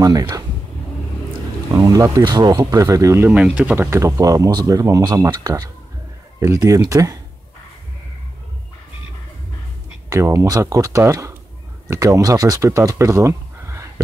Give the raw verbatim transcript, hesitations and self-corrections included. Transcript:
Manera. Con un lápiz rojo preferiblemente para que lo podamos ver, vamos a marcar el diente que vamos a cortar, el que vamos a respetar, perdón.